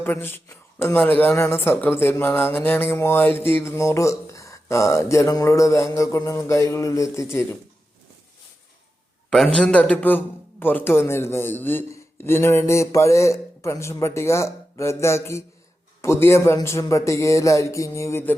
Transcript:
Pension നൽകാനാണ് സർക്കാർ തീരുമാനം. അങ്ങനെയാണെങ്കിൽ 3200 ജനങ്ങളുടെ ബാങ്ക് അക്കൗണ്ടിലും കൈകളിൽ എത്തിച്ചേരും. പെൻഷൻ തട്ടിപ്പ് പുറത്തു വന്നിരുന്നു. ഇതിനു വേണ്ടി പഴയ പെൻഷൻ പട്ടിക റദ്ദാക്കി പുതിയ പെൻഷൻ പട്ടികയിലായിരിക്കും ഇനി വിതരണം.